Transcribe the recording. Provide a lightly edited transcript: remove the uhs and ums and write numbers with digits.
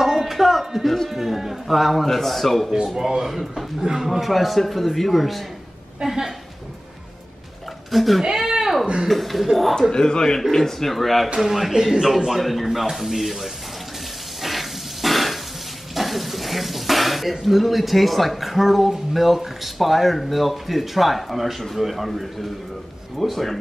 Whole cup. That's horrible. All right, I want to try. That's so horrible. I want to try a sip for the viewers. Ew! It is like an instant reaction, like you don't want it in your mouth immediately. It literally tastes like curdled milk, expired milk. Dude, try it. I'm actually really hungry too. It looks like a